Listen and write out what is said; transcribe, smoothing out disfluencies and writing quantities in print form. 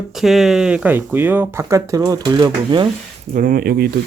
이렇게가 있고요. 바깥으로 돌려보면 그러면 여기도.